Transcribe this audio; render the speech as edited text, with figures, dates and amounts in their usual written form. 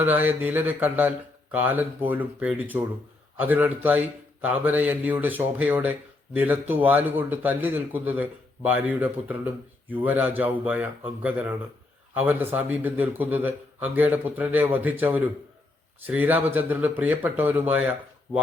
നീലനെ കണ്ടാൽ കാലൻ പോലും പേടിച്ചോടും. അതിനടുത്തായി താമരയല്ലിയുടെ ശോഭയോടെ നിലത്തു വാലുകൊണ്ട് തല്ലി നിൽക്കുന്നത് ബാലിയുടെ പുത്രനും യുവരാജാവുമായ അംഗദനാണ്. അവന്റെ സാമീപ്യം നിൽക്കുന്നത് അങ്ങയുടെ പുത്രനെ വധിച്ചവനും ശ്രീരാമചന്ദ്രന് പ്രിയപ്പെട്ടവനുമായ.